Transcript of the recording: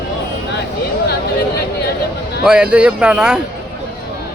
ఓ, ఎంత చెప్పినావునా?